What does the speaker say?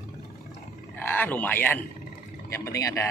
Ya, lumayan. Yang penting ada.